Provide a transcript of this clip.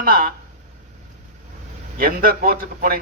எந்த கோர்ட்டுக்கு போன.